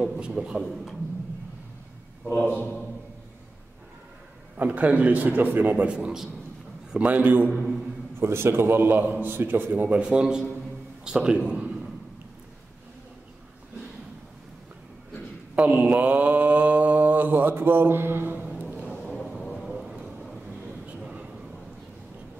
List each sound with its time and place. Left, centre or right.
0.1 s a man's voice: centre
0.6 s speech: centre
2.3 s a man's voice: left
4.6 s mantra: right
5.9 s a man's voice: centre
7.0 s mantra: right
7.5 s speech: centre
8.2 s a man's voice: right
9.9 s a man's voice: centre
15.5 s mantra: right
18.6 s music: right
19.4 s a sound: centre